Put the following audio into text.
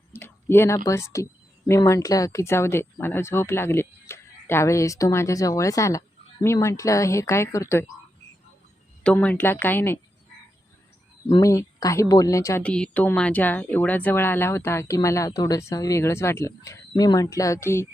ये ना, बस की. मी म्हटलं की जाऊ दे, मला झोप लागली. त्यावेळेस तो माझ्याजवळच आला. मी म्हटलं, हे काय करतोय? तो म्हटला, काही नाही. मी काही बोलण्याच्या आधी तो माझ्या एवढा जवळ आला होता की मला थोडंसं वेगळंच वाटलं. मी म्हटलं की.